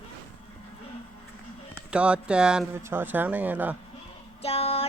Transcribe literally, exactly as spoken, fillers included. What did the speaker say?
จอจานไปชอช้างได้ไงล่ะ จอ